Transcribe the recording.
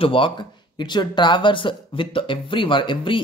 To walk, it should traverse with every